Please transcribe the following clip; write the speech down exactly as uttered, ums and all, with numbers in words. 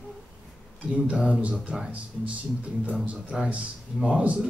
trinta anos atrás, vinte e cinco, trinta anos atrás, e nós,